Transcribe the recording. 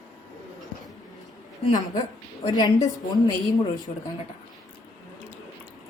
ഇനി നമുക്ക് ഒരു 2 സ്പൂൺ നെയ്യും കൂടെ ഒഴിച്ചു കൊടുക്കാം കേട്ടോ.